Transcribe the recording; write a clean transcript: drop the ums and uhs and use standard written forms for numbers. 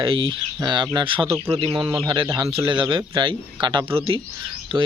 এই আপনার শতক প্রতি মন মন হারে ধান চলে যাবে প্রায় কাটা প্রতি। তো।